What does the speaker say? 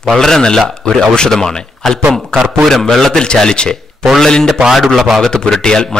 വളരെ നല്ല ഒരു ഔഷധമാണ്. അല്പം കർപ്പൂരം വെള്ളത്തിൽ ചാലിച്ച് പൊള്ളലിന്റെ പാടുള്ള ഭാഗത്ത് പുരട്ടിയാൽ.